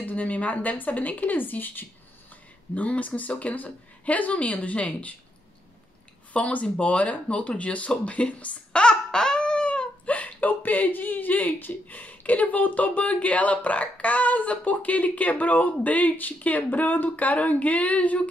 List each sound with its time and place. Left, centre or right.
0.0 s speech: left
2.7 s speech: left
6.3 s speech: left
8.8 s a sound: centre
10.0 s speech: left